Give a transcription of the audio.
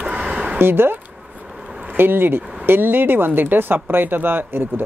இது LED வந்துட்டு செப்பரேட்டாக தான் இருக்குது.